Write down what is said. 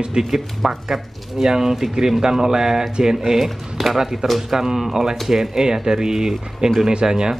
Sedikit paket yang dikirimkan oleh JNE, karena diteruskan oleh JNE ya dari Indonesianya.